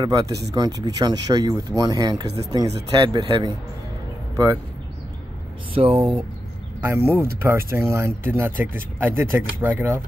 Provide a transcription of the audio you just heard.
About this is going to be trying to show you with one hand because this thing is a tad bit heavy. But so I moved the power steering line, did not take this, I did take this bracket off.